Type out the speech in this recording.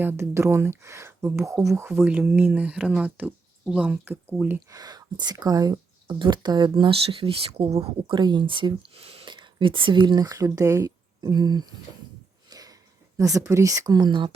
Дрони, вибухову хвилю, міни, гранати, уламки, кулі. Отсікаю, одвертаю від наших військових українців, від цивільних людей на Запорізькому напрямку.